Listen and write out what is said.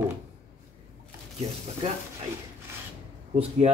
Ya está acá. Ahí. Husky.